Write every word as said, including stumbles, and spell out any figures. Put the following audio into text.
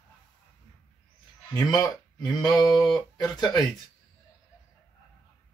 مما مما ارتأيت.